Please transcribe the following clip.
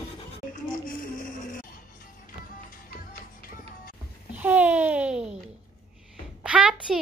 Hey! Part 2.